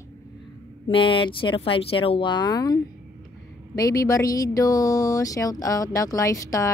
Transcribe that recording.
Med 0501, Baby Barido, shout out Duck Lifestyle.